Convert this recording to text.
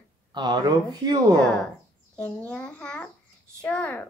Out of fuel. Can you help? Sure.